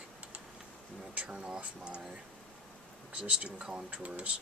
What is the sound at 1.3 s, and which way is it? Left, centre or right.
Speech, right.